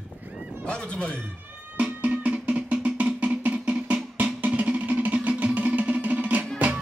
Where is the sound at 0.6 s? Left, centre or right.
Centre.